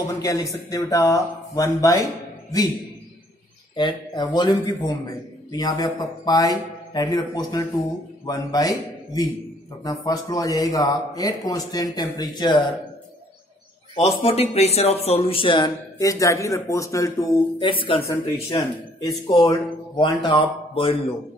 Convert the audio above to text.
अपन क्या लिख सकते हैं बेटा, 1 by we eight volume की फॉर्म में। तो यहाँ पे आपका pi directly proportional to 1 by V। तो अपना फर्स्ट लॉ आ जाएगा, at constant temperature osmotic pressure of solution is directly proportional to its concentration is called Van't Hoff Boyle law.